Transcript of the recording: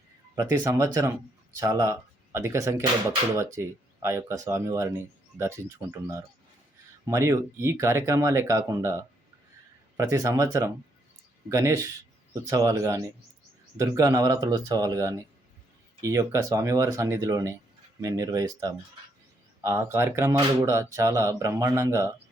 ప్రతి సంవత్సరం చాలా అధిక సంఖ్యలో భక్తులు వచ్చి ఆ యొక్క స్వామివారిని దర్శించుకుంటున్నారు. మరియు ఈ కార్యక్రమాలే కాకుండా ప్రతి సంవత్సరం గణేష్ ఉత్సవాలు కానీ, దుర్గా నవరాత్రుల ఉత్సవాలు కానీ ఈ యొక్క స్వామివారి సన్నిధిలోనే మేము నిర్వహిస్తాము. ఆ కార్యక్రమాలు కూడా చాలా బ్రహ్మాండంగా.